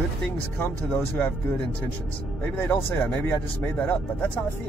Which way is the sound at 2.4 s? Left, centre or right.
Left.